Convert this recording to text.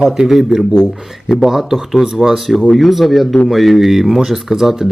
Багатий вибір був. І багато хто з вас його юзав, я думаю, і може сказати.